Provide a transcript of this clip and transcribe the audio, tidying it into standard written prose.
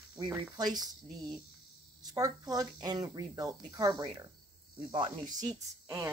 We replaced the spark plug and rebuilt the carburetor. We bought new seats and